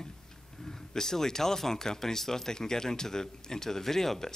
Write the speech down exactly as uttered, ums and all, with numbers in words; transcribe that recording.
The silly telephone companies thought they can get into the, into the video business.